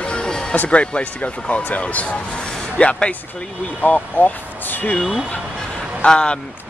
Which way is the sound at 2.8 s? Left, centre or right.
Left.